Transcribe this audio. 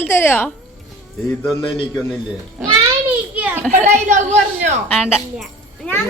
തരുമോ? ഇതൊന്നും എനിക്കൊന്നില്ലേ. ഡയലോഗ് പറഞ്ഞോ? വേണ്ട. ഞാൻ.